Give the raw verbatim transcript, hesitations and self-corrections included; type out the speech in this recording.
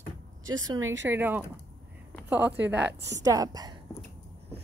Just wanna make sure I don't fall through that step.